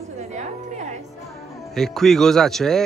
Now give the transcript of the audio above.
E qui cosa c'è?